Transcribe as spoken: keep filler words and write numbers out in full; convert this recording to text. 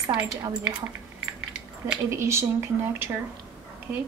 Side of the, the aviation connector. Okay.